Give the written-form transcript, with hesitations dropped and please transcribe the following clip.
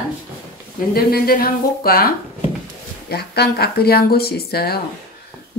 맨들맨들한 곳과 약간 까끄리한 곳이 있어요.